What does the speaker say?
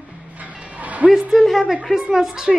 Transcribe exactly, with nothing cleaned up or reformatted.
We still have a Christmas tree.